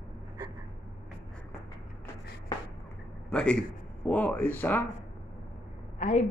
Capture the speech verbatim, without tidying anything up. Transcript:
Babe, what is that? I.